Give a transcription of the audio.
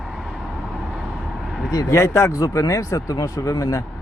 Водій, Я й так зупинився, тому що ви мене.